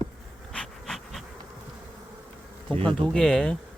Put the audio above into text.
봉판 두 개.